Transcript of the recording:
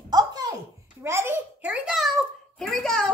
Okay, you ready? Here we go. Here we go.